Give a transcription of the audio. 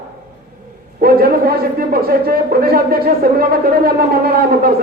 व जनस्वराज शक्ती पक्षाचे प्रदेशाध्यक्ष समीरदादा कदम यांना मानणारा हा मतदारसंघ.